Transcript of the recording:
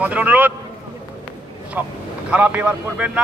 আমাদের অনুরোধ, সব খারাপ ব্যবহার করবেন না।